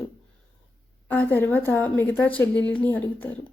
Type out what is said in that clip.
ఆ తర్వాత మిగతా చెల్లెల్ని అడుగుతారు.